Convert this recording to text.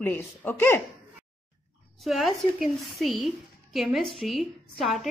place. Okay. So as you can see, chemistry started.